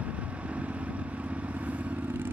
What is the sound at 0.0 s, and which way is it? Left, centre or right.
Vehicle, right.